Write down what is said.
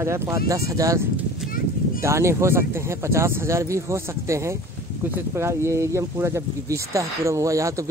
5-10 हज़ार दाने हो सकते हैं, 50,000 भी हो सकते हैं। कुछ इस प्रकार ये एरिया में पूरा जब बिछता है पूरा महुआ, यहाँ तो।